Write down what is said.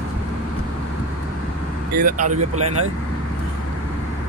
Air Arabia plane है।